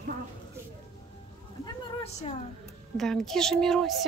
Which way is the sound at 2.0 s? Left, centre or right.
Left.